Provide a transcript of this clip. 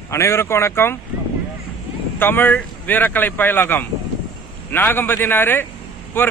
அனைவருக்கும் வணக்கம். தமிழ் வீரக்கலை பயிலகம் நாகம்பதினாறு.